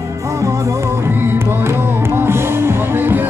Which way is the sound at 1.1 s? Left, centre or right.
Right.